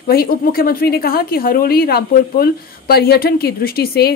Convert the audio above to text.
वहीं उप मुख्यमंत्री ने कहा कि हरोली रामपुर पुल पर्यटन की दृष्टि से